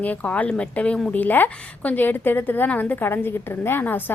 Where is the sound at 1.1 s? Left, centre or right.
Left.